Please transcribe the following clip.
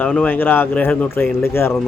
അവന് ഭയങ്കര ആഗ്രഹമായിരുന്നു ട്രെയിനിൽ കയറണം.